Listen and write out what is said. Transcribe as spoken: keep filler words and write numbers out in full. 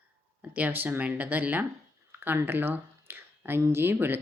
അത്യാവശ്യം വേണ്ടതെല്ലാം കണ്ടല്ലോ. ഇഞ്ചി, വെളു.